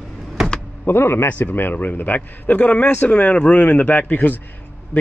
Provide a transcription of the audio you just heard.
Well, they're not a massive amount of room in the back. They've got a massive amount of room in the back because